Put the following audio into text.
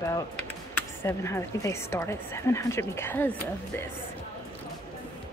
About 700. I think they start at 700 because of this.